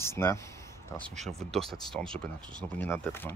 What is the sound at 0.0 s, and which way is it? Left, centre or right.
Speech, centre.